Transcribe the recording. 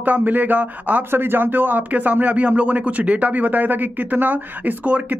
मिलेगा। आप सभी जानते हो, आपके सामने अभी हम लोगों ने कुछ डेटा भी बताया था कि कितना स्कोर।